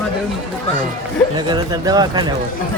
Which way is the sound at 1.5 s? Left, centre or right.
Centre.